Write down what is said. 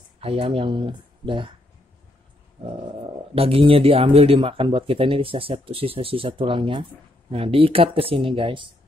Ayam yang udah dagingnya diambil dimakan buat kita, ini sisa-sisa tulangnya. Nah, diikat ke sini guys.